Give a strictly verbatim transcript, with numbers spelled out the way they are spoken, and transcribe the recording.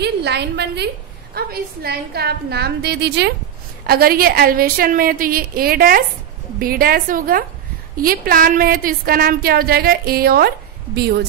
ये लाइन बन गई। अब इस लाइन का आप नाम दे दीजिए। अगर ये एलिवेशन में है तो ये ए dash B dash होगा, ये प्लान में है तो इसका नाम क्या हो जाएगा, ए और बी हो।